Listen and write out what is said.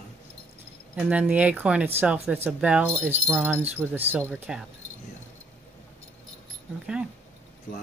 And then the acorn itself, that's a bell, is bronze with a silver cap. Yeah. Okay.